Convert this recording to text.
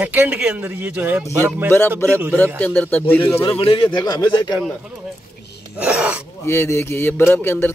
Second के अंदर ये जो है बर्फ में बर्फ के अंदर तब्दील हो जाएगा। बर्फ बनी रही है, देखो हमेशा करना। ये देखिए, ये बर्फ के अंदर।